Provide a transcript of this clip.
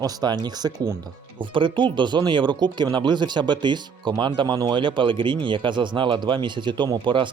Останніх секундах. Впритул до зони Єврокубків наблизився Бетис, команда Мануеля Пелегріні, яка зазнала 2 місяці тому поразки.